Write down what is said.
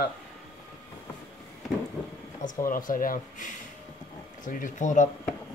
Let's pull it upside down. So you just pull it up.